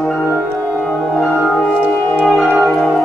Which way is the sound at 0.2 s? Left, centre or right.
Centre.